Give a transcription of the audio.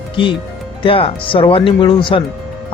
की त्या सर्वांनी मिळून सन.